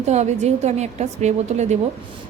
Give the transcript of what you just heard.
হবে, যেহেতু আমি একটা স্প্রে বোতলে দেবো।